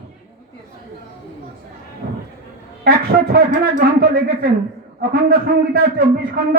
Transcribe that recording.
106খানা গ্রন্থ লিখেছেন। অখণ্ড সংহিতা 24 খণ্ড।